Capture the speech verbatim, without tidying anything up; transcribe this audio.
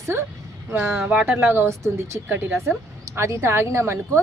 Water లాగా వస్తుంది చిక్కటి రసం. అది తాగినామనుకో.